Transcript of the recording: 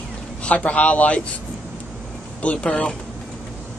Hyper Highlights, Blue Pearl.